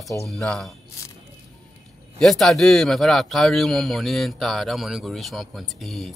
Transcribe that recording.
For una. Yesterday, my father carry one money enter. That money go reach 1.8.